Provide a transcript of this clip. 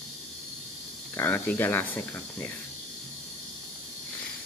40 egal a 59.